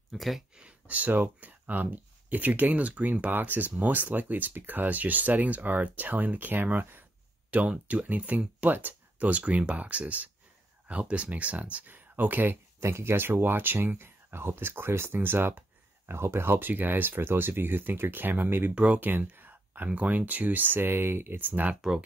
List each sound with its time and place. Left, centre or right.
0.1 s speech: centre
0.6 s speech: right
7.5 s speech: right
12.8 s speech: right
16.1 s speech: right
18.8 s speech: right
21.5 s speech: right